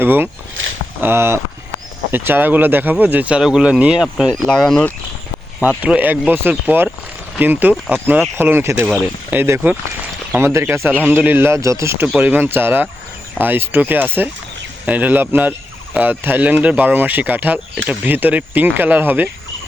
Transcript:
এবং এই চারাগুলো দেখাবো, যে চারাগুলো নিয়ে আপনার লাগানোর মাত্র এক বছর পর কিন্তু আপনারা ফলন খেতে পারেন। এই দেখুন, আমাদের কাছে আলহামদুলিল্লাহ যথেষ্ট পরিমাণ চারা স্টকে আছে। এটা হলো আপনার থাইল্যান্ডের 12 মাসি কাঁঠাল। এটা ভিতরে পিঙ্ক কালার হবে।